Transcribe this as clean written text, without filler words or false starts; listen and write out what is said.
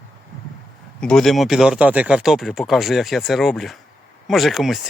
Будемо підгортати картоплю, покажу, як я це роблю. Може, комусь.